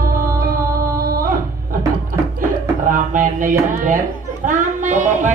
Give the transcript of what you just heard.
Ramene ya, Den. Rame. Pokoknya.